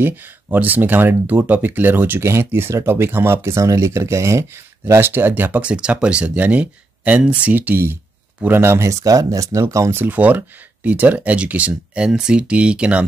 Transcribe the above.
और जिसमें कि हमारे दो टॉपिक क्लियर हो चुके हैं। तीसरा टॉपिक हम आपके सामने लेकर के आए हैं राष्ट्रीय अध्यापक शिक्षा परिषद यानी NCTE, पूरा नाम है इसका National Council for Teacher Education, NCTE के नाम।